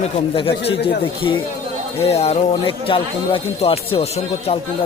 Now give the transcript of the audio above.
কম দেখাচ্ছি যে দেখি আরো অনেক চাল কুমড়া কিন্তু আসছে, অসংখ্য চাল কুমড়া।